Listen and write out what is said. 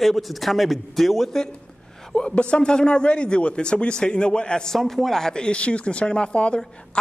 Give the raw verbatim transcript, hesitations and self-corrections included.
Able to kind of maybe deal with it. But sometimes we're not ready to deal with it. So we just say, you know what, at some point I have issues concerning my father.